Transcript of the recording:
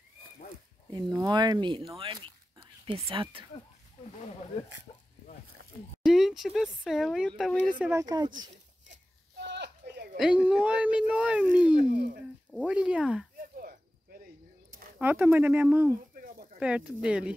Enorme, enorme. Ai, pesado. Gente do céu, olha o tamanho desse abacate. Enorme, enorme. Olha. Olha o tamanho da minha mão perto dele.